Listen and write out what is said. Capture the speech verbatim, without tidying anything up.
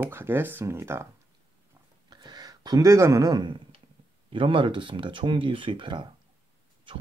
하겠습니다. 군대 가면은 이런 말을 듣습니다. 총기 수입해라.